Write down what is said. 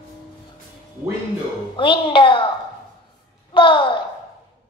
Window. Window. Bird.